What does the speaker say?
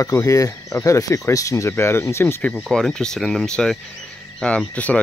Here, I've had a few questions about it and seems people quite interested in them, so just thought